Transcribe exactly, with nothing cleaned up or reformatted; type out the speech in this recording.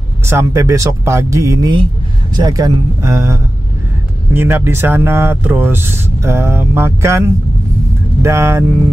Sampai besok pagi ini saya akan uh, nginap di sana, terus uh, makan dan.